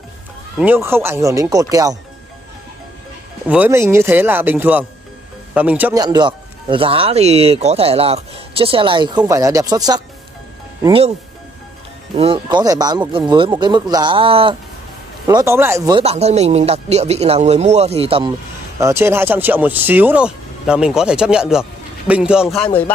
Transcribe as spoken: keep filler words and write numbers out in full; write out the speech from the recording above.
nhưng không ảnh hưởng đến cột kèo. Với mình như thế là bình thường và mình chấp nhận được. Giá thì có thể là chiếc xe này không phải là đẹp xuất sắc, nhưng có thể bán một với một cái mức giá, nói tóm lại với bản thân mình, mình đặt địa vị là người mua thì tầm uh, trên hai trăm triệu một xíu thôi là mình có thể chấp nhận được. Bình thường hai mười ba.